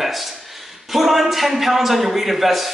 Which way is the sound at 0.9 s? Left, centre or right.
Centre.